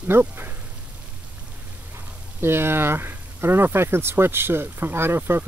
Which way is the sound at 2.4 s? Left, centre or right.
Right.